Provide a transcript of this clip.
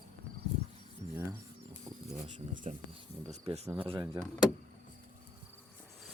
Nie? O kurde, właśnie następne niebezpieczne narzędzia.